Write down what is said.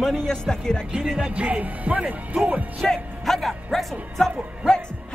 Money, I stack it, I get it, I get it. Running through a check, I got racks on top of racks.